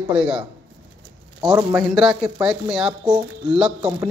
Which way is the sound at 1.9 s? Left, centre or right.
Centre.